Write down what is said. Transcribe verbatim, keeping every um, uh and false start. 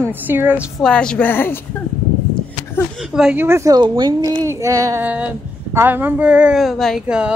Serious flashback. Like it was so windy, and I remember like uh.